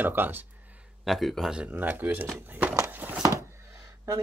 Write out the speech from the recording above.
Kans. Näkyyköhän se, näkyy se sinne. No niin.